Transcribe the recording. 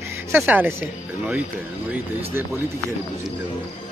Σας άρεσε; Εννοείται, εννοείται. Είστε πολύ τυχεροί που ζείτε εδώ.